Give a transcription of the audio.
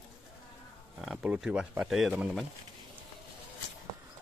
Nah, perlu diwaspadai ya teman-teman.